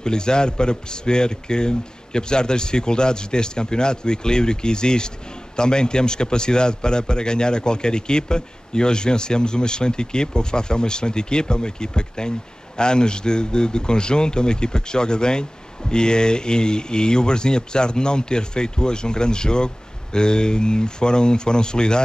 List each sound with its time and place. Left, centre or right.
0.0 s a man's voice: left